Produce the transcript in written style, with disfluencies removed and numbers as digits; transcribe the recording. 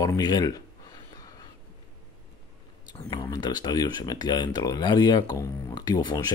Miguel. Nuevamente el estadio se metía dentro del área con activo Fonseca.